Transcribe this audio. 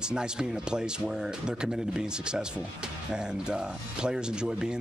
It's nice being in a place where they're committed to being successful, and players enjoy being